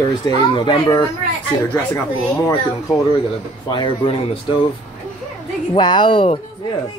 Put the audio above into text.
Thursday in November. See, they're dressing up a little more. It's getting colder. We got a fire burning in the stove. Wow. Yeah.